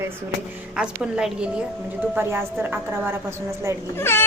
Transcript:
सुरे आज पण लाईट गेली आहे, म्हणजे दुपारी आज तर 11-12पासूनच लाईट गेली.